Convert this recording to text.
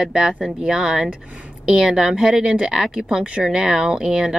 Bath and Beyond, and I'm headed into acupuncture now, and